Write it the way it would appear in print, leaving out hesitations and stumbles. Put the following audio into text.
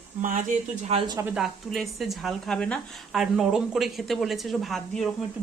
মা যেহেতু ঝাল সবে দাঁত তুলে এসছে, ঝাল খাবে না, আর নরম করে খেতে বলেছে, সব ভাত দিয়ে ওরকম একটু।